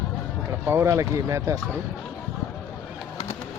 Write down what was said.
ఇక్కడ పావురాలకి మేతేస్తారు.